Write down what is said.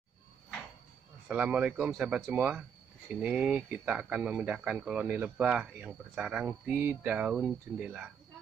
Assalamualaikum sahabat semua. Di sini kita akan memindahkan koloni lebah yang bersarang di daun jendela.